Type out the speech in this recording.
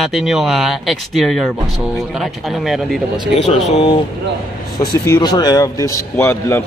Natin yung exterior, boss. So tara, check. Ano meron dito, boss? Yes, sir. So sa Cefiro, sir, I have this quad lamp.